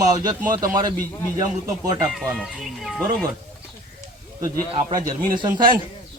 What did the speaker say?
માવજતમાં તમારે બીજામૃતનો પટ આપવાનો, બરોબર? તો જે આપણા જર્મિનેશન થાય ને.